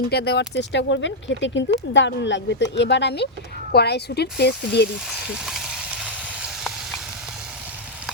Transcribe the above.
হিংটা দেওয়ার চেষ্টা করবেন, খেতে কিন্তু দারুণ লাগবে। তো এবার আমি কড়াইশুঁটির পেস্ট দিয়ে দিচ্ছি।